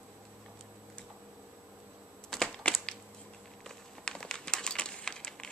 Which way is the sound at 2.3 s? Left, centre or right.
Centre.